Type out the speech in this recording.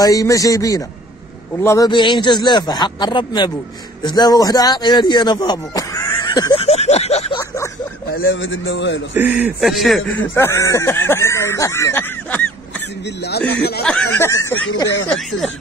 ما جايبينا والله ما بيعين حتى زلافه، حق الرب معبود، زلافه وحده عاطينا لي أنا بابو. لا ما درنا والو، اقسم بالله على الأقل خصك يكونوا بها واحد.